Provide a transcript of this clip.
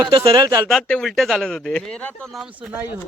फक्त सरळ चालतात, ते उलटे चालत होते. मेरा तो नाम सुना ही हो.